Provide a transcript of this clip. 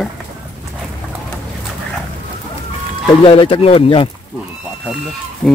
Chanh dây đây chắc ngon nhá. Quá thơm đấy.